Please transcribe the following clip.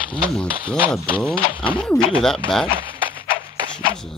Oh my god, bro. Am I really that bad? Jesus.